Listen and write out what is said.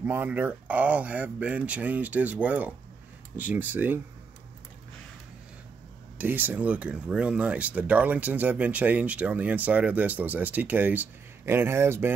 Monitor, all have been changed as well. As you can see, decent looking, real nice. The Darlingtons have been changed on the inside of this, those STKs, and it has been